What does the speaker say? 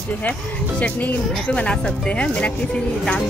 जो है चटनी घर पे बना सकते हैं बिना किसी दाम।